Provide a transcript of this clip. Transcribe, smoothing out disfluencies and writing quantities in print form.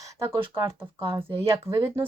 Також карта вказує, як вигідно.